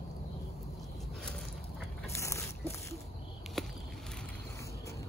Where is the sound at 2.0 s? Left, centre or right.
Centre.